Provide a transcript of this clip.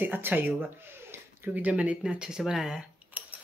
अच्छा ही होगा, क्योंकि जब मैंने इतने अच्छे से बनाया है।